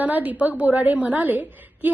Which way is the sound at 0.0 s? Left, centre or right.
Right.